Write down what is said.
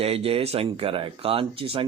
Jaya Jaya Sankara Kanchi.